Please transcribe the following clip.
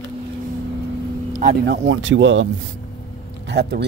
I do not want to have to